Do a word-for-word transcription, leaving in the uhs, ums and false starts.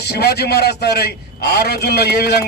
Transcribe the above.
శివాజీ మహారాజ్ తయారై ఆ రోజుల్లో ఏ విధంగా.